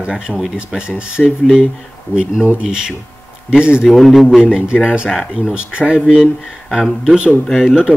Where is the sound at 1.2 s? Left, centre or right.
Centre.